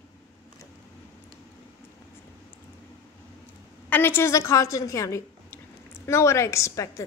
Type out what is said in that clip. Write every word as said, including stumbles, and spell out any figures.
And it tastes like cotton candy. Not what I expected.